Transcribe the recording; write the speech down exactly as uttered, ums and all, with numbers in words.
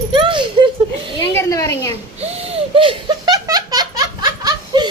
எங்க இருந்து வரீங்க?